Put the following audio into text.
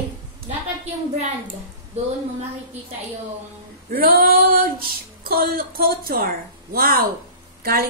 Dapat yung brand. Doon mo makikita yung Roge Couture. Wow! Galing.